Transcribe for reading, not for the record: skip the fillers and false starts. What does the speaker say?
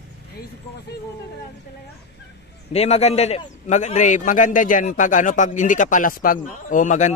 Naisip ko kasi kung Hindi maganda Dre, maganda diyan pag ano, pag hindi ka palaspag o maganda.